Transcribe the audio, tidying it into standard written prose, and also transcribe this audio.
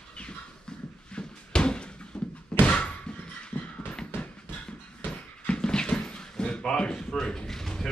And his body's free.